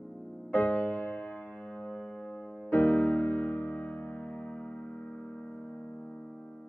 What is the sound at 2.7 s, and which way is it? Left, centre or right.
Music, left.